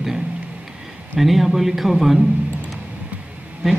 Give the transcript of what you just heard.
हैं। मैंने यहाँ पर लिखा 1।